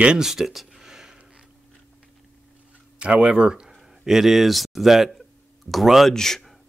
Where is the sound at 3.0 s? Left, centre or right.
Right.